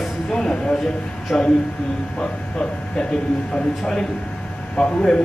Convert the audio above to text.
Sizona da je chani pa kategory pa chale pa ue.